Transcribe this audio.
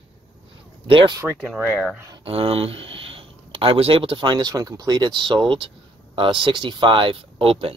They're freaking rare. I was able to find this one completed, sold, 65 open.